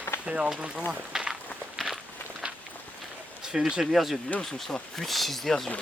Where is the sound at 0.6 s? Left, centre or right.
Centre.